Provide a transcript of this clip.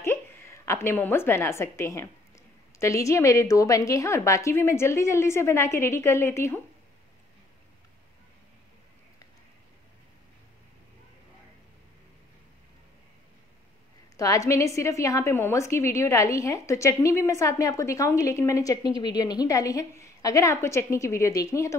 के अपने मोमोज़ बना सकते हैं। तो लीजिए मेरे 2 बन गए हैं और बाकी भी मैं जल्दी जल्दी से बना के रेडी कर लेती हूँ। तो आज मैंने सिर्फ यहाँ पे मोमोज़ की वीडियो डाली है, तो चटनी भी मैं साथ में आपको दिखाऊंगी, लेकिन मैंने चटनी की वीडियो नहीं डाली है। अगर आपको चटनी की वीडियो देखनी है तो